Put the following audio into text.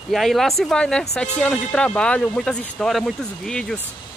E aí lá se vai, né? 7 anos de trabalho, muitas histórias, muitos vídeos.